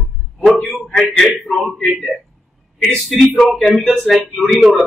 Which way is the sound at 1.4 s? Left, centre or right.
Centre.